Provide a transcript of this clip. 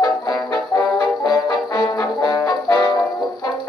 (no speech)